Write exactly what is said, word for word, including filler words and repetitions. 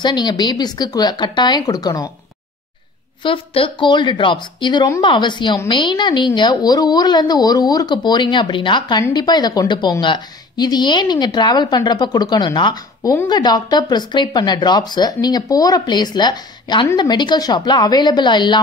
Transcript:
நீங்கள் பேபிஸ்க்கு கட்டாயம் கொடுக்கணும். Fifth, gold drops. இது ரொம்ப அவசியம். மெயினாக நீங்கள் ஒரு ஊர்லேருந்து ஒரு ஊருக்கு போறீங்க அப்படின்னா கண்டிப்பாக இதை கொண்டு போங்க. இது ஏன் நீங்கள் ட்ராவல் பண்ணுறப்ப கொடுக்கணும்னா, உங்கள் டாக்டர் ப்ரிஸ்கிரைப் பண்ண ட்ராப்ஸ் நீங்கள் போகிற பிளேஸில் அந்த மெடிக்கல் ஷாப்பில் அவைலபிளாக இல்லாமல்.